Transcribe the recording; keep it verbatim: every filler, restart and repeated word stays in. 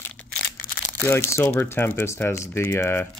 I feel like Silver Tempest has the uh,